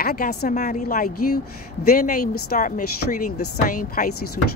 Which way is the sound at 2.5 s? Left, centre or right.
Left.